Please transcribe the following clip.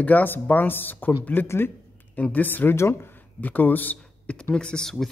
The gas burns completely in this region because it mixes with.